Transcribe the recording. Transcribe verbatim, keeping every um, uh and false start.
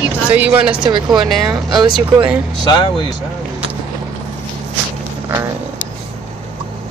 So you want us to record now? Oh, it's recording? Sideways, sideways. Alright.